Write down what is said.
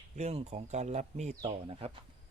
เรื่องของการรับมีดต่อนะครับ